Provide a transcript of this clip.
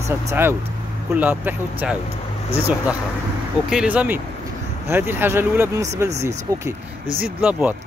تعاود كلها طيح وتعاود زيت واحدة أخرى. OK les amis، هذه الحاجة الأولى بالنسبة للزيت. OK، زيت la boîte.